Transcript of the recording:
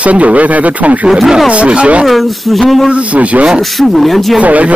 39威台的创始人呢，死刑，死刑不是死刑 15年监狱。后来是。